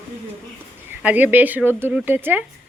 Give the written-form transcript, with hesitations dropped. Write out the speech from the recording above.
আজকে বেশ রোদ্দুর উঠেছে।